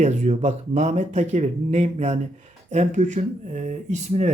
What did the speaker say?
Yazıyor. Bak, name take 1. Name yani MP3'ün ismini.